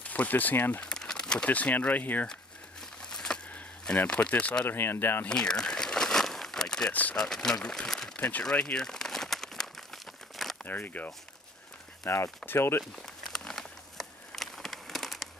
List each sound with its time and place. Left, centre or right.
0.1 s speech: left
0.8 s crumpling: centre
1.4 s speech: left
3.1 s a sound: centre
3.9 s speech: centre
4.3 s speech: left
4.6 s speech: left
5.3 s crumpling: centre
6.9 s speech: left
7.2 s speech: centre
8.5 s crumpling: centre
10.6 s speech: left
12.0 s speech: left
13.0 s a sound: centre